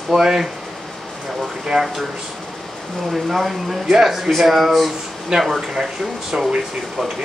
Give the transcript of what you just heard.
Display, network adapters. Going in 9 minutes. Yes, we have network connection, so we just need to plug it in.